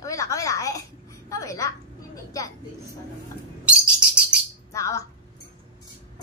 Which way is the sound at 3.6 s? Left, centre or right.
Centre.